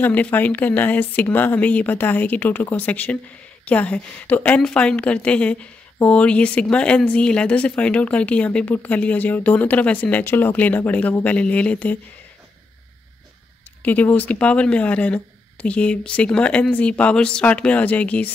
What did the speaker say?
हमने फाइंड करना है सिग्मा, हमें ये पता है कि total cross section क्या है, तो एन फाइंड करते हैं और ये sigma N G अलहदा से फाइंड आउट करके यहाँ पे पुट कर लिया जाए और दोनों तरफ ऐसे नेचुरल लॉग लेना पड़ेगा, वो पहले ले लेते हैं क्योंकि वो उसकी पावर में आ रहा है ना, तो ये sigma N G power start में आ जाएगी।